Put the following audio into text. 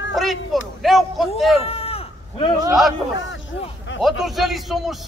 U pritvoru, ne u hotelu, u zatvoru. Oduzeli su mu.